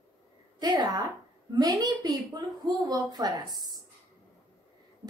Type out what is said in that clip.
There are many people who work for us.